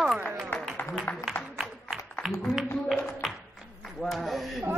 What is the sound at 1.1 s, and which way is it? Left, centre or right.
Speech, left.